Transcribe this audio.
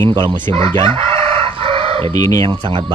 Kalau musim hujan. Jadi ini yang sangat